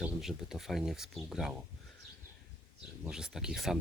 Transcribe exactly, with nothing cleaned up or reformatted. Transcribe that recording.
Chciałbym, żeby to fajnie współgrało. Może z takich samych.